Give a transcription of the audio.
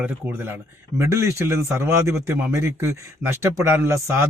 വളരെ കൂടുതലാണ്. മിഡിൽ ഈസ്റ്റിൽ നിന്ന് സർവാധിപത്യം അമേരിക്കക്ക് നഷ്ടപ്പെടാനുള്ള സാധ്യത.